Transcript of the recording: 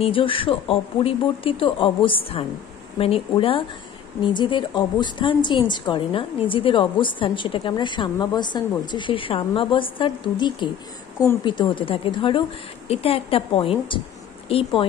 নিজস্ব অপরিবর্তিত অবস্থান, মানে ওরা নিজেদের অবস্থান চেঞ্জ করে না, নিজেদের অবস্থান, সেটাকে আমরা সাম্যাবস্থান বলছি, সেই সাম্যাবস্থার দুদিকে কম্পিত হতে থাকে। ধরো এটা একটা পয়েন্ট, এই।